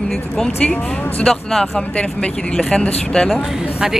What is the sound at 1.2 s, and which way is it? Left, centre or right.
Speech, centre.